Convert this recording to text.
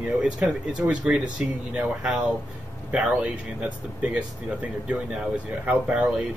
It's always great to see how barrel aging, and that's the biggest thing they're doing now is how barrel aging.